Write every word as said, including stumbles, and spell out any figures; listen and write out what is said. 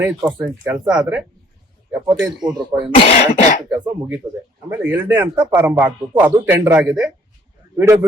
ಹದಿನೈದು ಪರ್ಸೆಂಟ್ ಕೆಲಸ ಆದ್ರೆ ಎಪ್ಪತ್ತೈದು ಕೋಟಿ ರೂಪಾಯಿಯಿಂದ ಕಾಂಟ್ರಾಕ್ಟ್ ಕೆಲಸ ಮುಗೀತದೆ. ಆಮೇಲೆ ಎರಡನೇ ಹಂತ ಪ್ರಾರಂಭ ಆಗ್ಬೇಕು. ಅದು ಟೆಂಡರ್ ಆಗಿದೆ. P W.